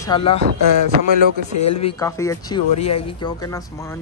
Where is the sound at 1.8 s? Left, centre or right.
Centre.